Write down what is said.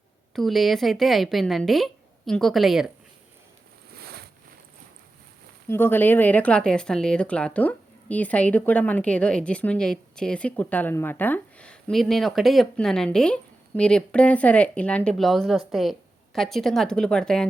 2 layers అయితే అయిపోయిందండి. ఇంకొక లేయర్ వేరే క్లాత్ వేస్తాను, లేదు క్లాత్. ఈ సైడ్ కూడా మనకి ఏదో అడ్జస్ట్మెంట్ చేసి కుట్టాలన్నమాట. మీరు నేను ఒకటే చెప్తున్నానండి, మీరు ఎప్పుడైనా సరే ఇలాంటి బ్లౌజులు వస్తే ఖచ్చితంగా అతుకులు పడతాయని.